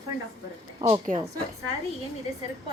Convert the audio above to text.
And half ಬರುತ್ತೆ. Okay okay so sari ಏನಿದೆ ಸೆರಗು.